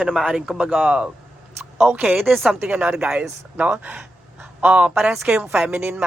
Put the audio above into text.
Na maaaring kumbaga, okay, this is something another, guys, no? Parehas kayong feminine.